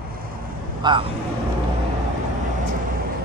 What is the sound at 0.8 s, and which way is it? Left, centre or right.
Speech, centre.